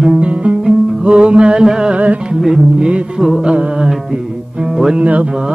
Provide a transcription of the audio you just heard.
هو ملاك مني فؤادي والنظر.